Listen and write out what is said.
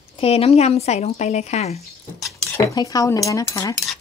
เทน้ำยำใส่ลงไปเลยค่ะ คลุกให้เข้าเนื้อนะคะ